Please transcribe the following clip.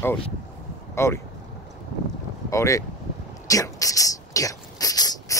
Odie. Odie. Odie. Get him. Get him.